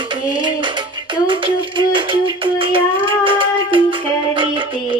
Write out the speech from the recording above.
हैं तो चुप चुप याद करते।